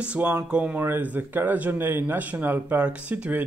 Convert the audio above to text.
This one commemorates the Garajonay National Park situated